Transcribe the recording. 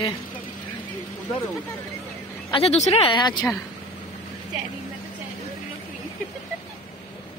अच्छा दूसरा है, अच्छा।